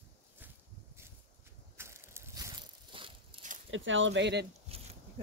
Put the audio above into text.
It's elevated.